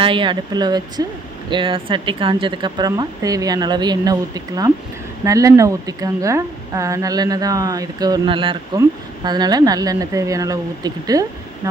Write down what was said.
அடுப்பில் வச்சு சட்டி காஞ்சதுக்கப்புறமா தேவையான அளவு எண்ணெய் ஊற்றிக்கலாம். நல்லெண்ணெய் ஊற்றிக்கோங்க. நல்லெண்ணெய் தான் இதுக்கு நல்லாயிருக்கும். அதனால் நல்லெண்ணெய் தேவையான அளவு ஊற்றிக்கிட்டு.